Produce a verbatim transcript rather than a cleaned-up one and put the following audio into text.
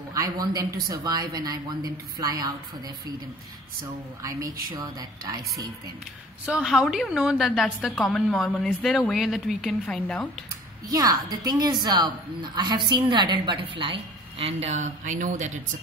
I want them to survive and I want them to fly out for their freedom. So I make sure that I save them. So how do you know that that's the common Mormon? Is there a way that we can find out? Yeah, the thing is, uh, I have seen the adult butterfly and uh, I know that it's a